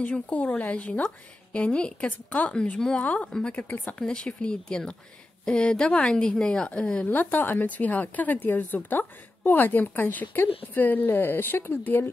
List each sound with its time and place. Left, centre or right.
0.0 s a woman's voice: left
7.1 s speech: left